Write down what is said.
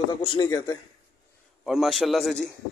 होता, कुछ नहीं कहते। और माशाल्लाह से जी।